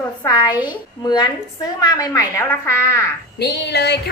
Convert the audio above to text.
สดใสเหมือนซื้อมาใหม่ๆแล้วล่ะค่ะ นี่เลย